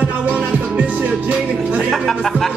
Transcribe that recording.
I want out the bitch, she a genie. A genie.